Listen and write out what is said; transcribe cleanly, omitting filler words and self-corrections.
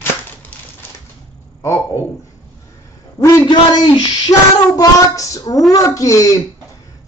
Oh. We've got a Shadow Box rookie.